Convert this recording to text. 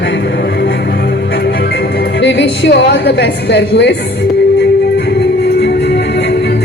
We wish you all the best, Berguis.